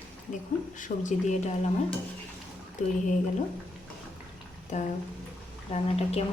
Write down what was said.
দেখুন, সবজি দিয়ে ডাল আমার তৈরি হয়ে গেল। তা রান্নাটা কেমন?